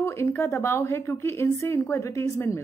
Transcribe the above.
इनका दबाव है क्योंकि इनसे इनको एडवर्टीजमेंट।